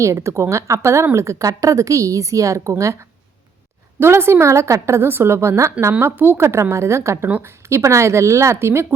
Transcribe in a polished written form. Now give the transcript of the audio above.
எடுத்துக்கோங்க. அப்போ தான் நம்மளுக்கு கட்டுறதுக்கு ஈஸியாக இருக்குங்க. துளசி மாலை கட்டுறதும் சுலபம் தான். நம்ம பூ கட்டுற மாதிரி தான் கட்டணும். இப்போ நான் இது எல்லாத்தையுமே